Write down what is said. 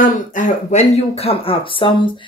When you come up, some